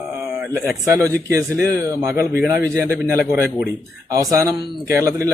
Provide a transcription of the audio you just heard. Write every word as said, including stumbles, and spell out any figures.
എക്സാലോജിക് കേസിൽ മകൾ വീണ വിജയന്റെ പിന്നാലെ കുറെ കൂടി. അവസാനം കേരളത്തിൽ.